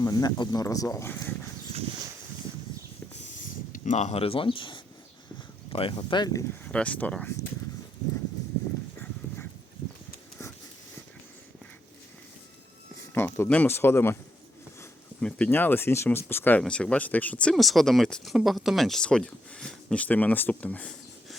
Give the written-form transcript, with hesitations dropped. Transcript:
Неодноразово. На горизонті той готель і ресторан. От, одними сходами ми піднялись, іншими спускаємося. Як бачите, якщо цими сходами, то тут набагато менше сходів, ніж тими наступними.